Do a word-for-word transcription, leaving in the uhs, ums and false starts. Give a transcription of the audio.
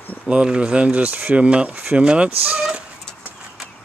Loaded within just a few, few minutes.